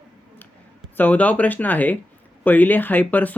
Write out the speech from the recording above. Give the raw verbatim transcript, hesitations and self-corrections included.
चौदावा प्रश्न आहे, पहिले हायपर.